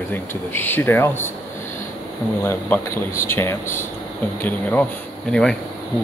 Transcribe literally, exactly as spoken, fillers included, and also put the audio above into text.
Everything to the shit house, and we'll have Buckley's chance of getting it off. Anyway, we'll